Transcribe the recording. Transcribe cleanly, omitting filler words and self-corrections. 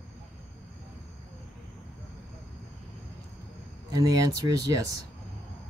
And the answer is yes.